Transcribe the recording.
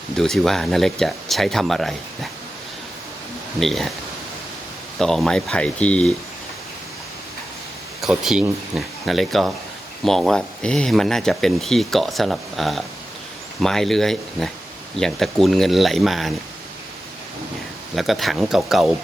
ดูสิว่านาเล็กจะใช้ทำอะไรนะ นี่ฮะ ต่อไม้ไผ่ที่ เขาทิ้งนะนาเล็กก็มองว่าเอ๊ะมันน่าจะเป็นที่เกาะสำหรับ ไม้เลื้อยนะอย่างตระกูลเงินไหลมาเนี่ย แล้วก็ถังเก่าๆ